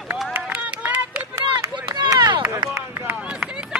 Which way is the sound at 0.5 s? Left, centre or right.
Right.